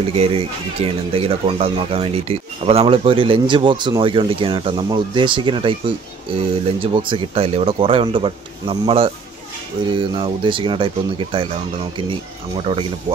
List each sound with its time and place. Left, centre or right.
0.1 s speech: right